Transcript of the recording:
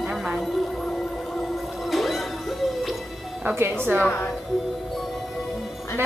Never mind. Okay, so.